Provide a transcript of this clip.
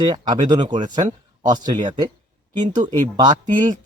আবেদনও করেছেন অস্ট্রেলিয়াতে, কিন্তু এই বাতিল।